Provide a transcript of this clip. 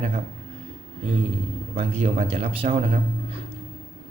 นะครับ นี่บางทีผมอาจจะรับเช่านะครับ